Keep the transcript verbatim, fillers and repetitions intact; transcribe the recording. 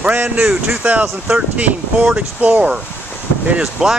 Brand new two thousand thirteen Ford Explorer. It is black.